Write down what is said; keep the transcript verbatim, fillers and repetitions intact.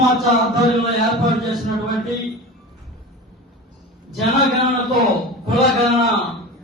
మోర్చా ఆధ్వర్యంలో ఏర్పాటు చేసినటువంటి జనగణనతో కులగణన.